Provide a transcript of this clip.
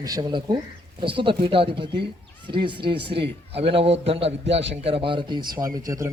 నిమిషములకు ప్రస్తుత పీఠాధిపతి శ్రీ శ్రీ శ్రీ అభినవోద్దండ విద్యాశంకర భారతి స్వామి చేతుల.